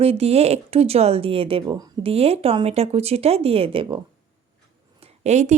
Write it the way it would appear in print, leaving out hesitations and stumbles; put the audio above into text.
দিয়ে একটু জল দিয়ে দেব, দিয়ে টমেটো কুচিটা দিয়ে দেব। এই।